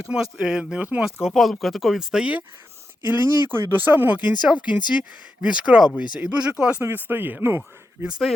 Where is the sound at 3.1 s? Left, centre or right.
Right.